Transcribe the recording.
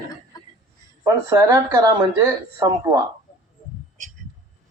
पण सैराट करा म्हणजे संपवा.